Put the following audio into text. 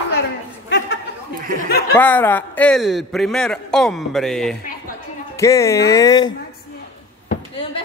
Para el primer hombre que...